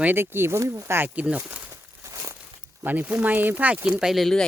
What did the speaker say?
มัยแต่กี้บ่มีผู้กล้ากินดอก บัดนี้ผู้ใหม่พากินไปเรื่อยๆ